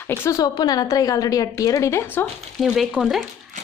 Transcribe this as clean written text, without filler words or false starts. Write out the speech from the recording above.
Exo soap ನನ್ನ ಹತ್ರ ಈಗ ಆಲ್ರೆಡಿ ಎರಡಿದೆ. ಸೊ ನೀವು ಬೇಕು ಅಂದರೆ.